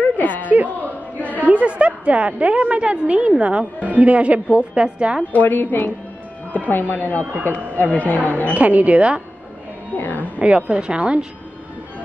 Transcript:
It's cute. He's a stepdad. They have my dad's name though. You think I should get both best dad? Or do you think the plain one and I'll pick everything on there? Can you do that? Yeah. Are you up for the challenge?